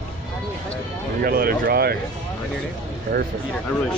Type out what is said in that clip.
You gotta let it dry. Perfect.